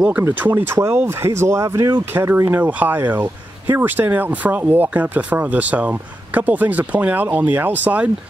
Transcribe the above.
Welcome to 2012 Hazel Avenue, Kettering, Ohio. Here we're standing out in front, walking up to the front of this home. A couple of things to point out on the outside.